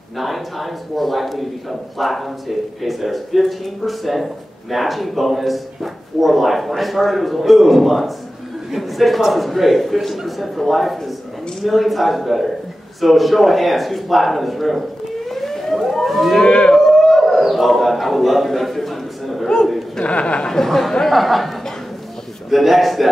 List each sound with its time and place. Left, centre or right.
0.2 s a man's voice: centre
15.3 s siren: centre
16.4 s speech: left
16.8 s a sound: centre
20.0 s speech: left
20.4 s speech: centre
21.0 s a man's voice: centre
22.5 s a man's voice: centre